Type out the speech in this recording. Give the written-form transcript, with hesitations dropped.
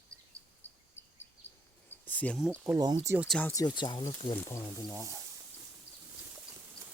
เสียงนกก็ร้องเจี้ยวจ้าวเจี้ยวจ้าวเหลือเกินพ่อแม่พี่น้อง